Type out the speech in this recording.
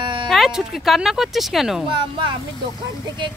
হ্যাঁ ছুটকি, কান্না করছিস কেন? মামা, আমি দোকান থেকে।